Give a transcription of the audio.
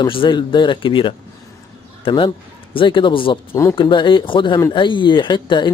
مش زي الدايرة الكبيرة. تمام، زي كده بالظبط. وممكن بقى إيه، خدها من اي حتة.